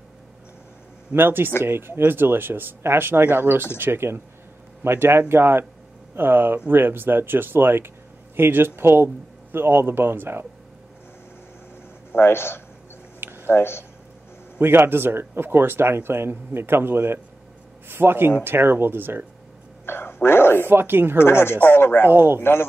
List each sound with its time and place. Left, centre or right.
1.1 s speech: right
12.1 s a man's voice: left
13.2 s a sound: right
13.5 s speech: left
14.6 s speech: right
19.9 s speech: left
20.6 s speech: right
21.2 s speech: left
22.1 s speech: right
22.4 s speech: left